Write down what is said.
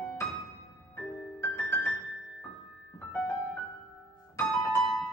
(no speech)